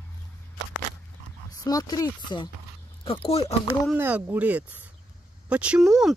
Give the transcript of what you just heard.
Смотрите, какой огромный огурец. Почему он